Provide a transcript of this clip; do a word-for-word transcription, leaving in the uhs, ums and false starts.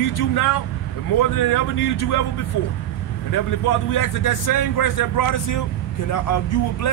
Need you now and more than they ever needed you ever before. And Heavenly Father, we ask that that same grace that brought us here, can uh, uh, you will bless.